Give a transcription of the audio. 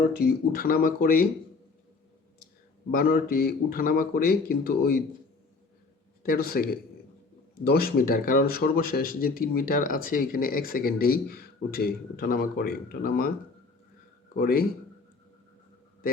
বানরটি উঠানামা করে কিন্তু ওই 13 সেকেন্ড 10 মিটার, কারণ সর্বশেষ যে 3 মিটার আছে এখানে 1 সেকেন্ডেই উঠানামা করে।